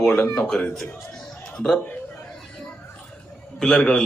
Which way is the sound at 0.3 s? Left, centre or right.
Centre.